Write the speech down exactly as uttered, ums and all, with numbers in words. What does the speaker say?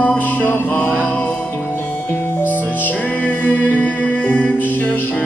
Що мав, все чим ще жив.